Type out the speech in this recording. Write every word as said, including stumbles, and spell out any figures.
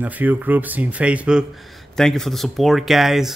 A few groups in Facebook. Thank you for the support, guys.